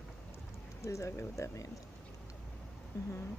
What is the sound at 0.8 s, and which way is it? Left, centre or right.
Speech, left.